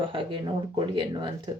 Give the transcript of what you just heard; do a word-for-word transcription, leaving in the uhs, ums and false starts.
ಹಾಗೆ ನೋಡ್ಕೊಳ್ಳಿ ಅನ್ನುವಂಥದ್ದು.